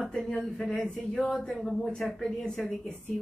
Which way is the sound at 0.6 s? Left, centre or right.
Centre.